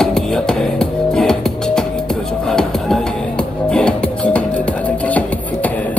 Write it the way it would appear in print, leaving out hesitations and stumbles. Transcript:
네 앞에 yeah. 집중해 표정 하나하나에 yeah. 두근대 다들 catch me if you can.